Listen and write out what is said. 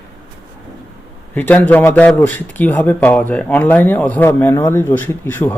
Return জমা দেওয়ার রসিদ কিভাবে পাওয়া যায়? অনলাইনে অথবা ম্যানুয়ালি রসিদ ইস্যু হয়।